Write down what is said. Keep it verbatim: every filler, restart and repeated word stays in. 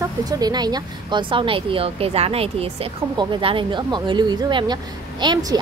Từ trước đến nay nhá. Còn sau này thì cái giá này thì sẽ không có cái giá này nữa, mọi người lưu ý giúp em nhá. Em chỉ.